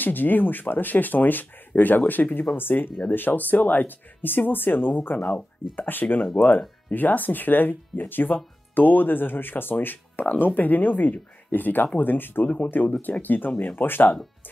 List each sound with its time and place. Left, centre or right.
0.0 s speech: left